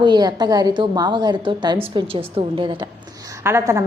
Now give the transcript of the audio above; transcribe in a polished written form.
అత్తగారితో మామగారితో time spend చేస్తూ ఉండేదట. అలా తన